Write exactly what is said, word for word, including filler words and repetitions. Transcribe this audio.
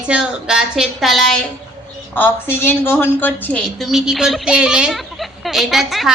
গাছের তলায় অক্সিজেন গ্রহণ করছে, তুমি কি করতে এলে? এটা।